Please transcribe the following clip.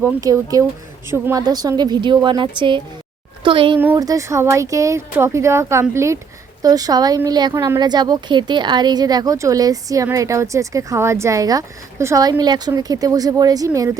এবং কেউ কেউ সুকুমারদার সঙ্গে ভিডিও বানাচ্ছে। তো এই মুহূর্তে সবাইকে ট্রফি দেওয়া কমপ্লিট। তো সবাই মিলে এখন আমরা যাব খেতে। আর এই যে দেখো চলে এসেছি আমরা, এটা হচ্ছে আজকে খাওয়ার জায়গা। তো সবাই মিলে একসঙ্গে খেতে বসে পড়েছি। মেনুতে।